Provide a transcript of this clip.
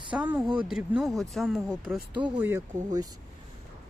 Самого дрібного, самого простого якогось.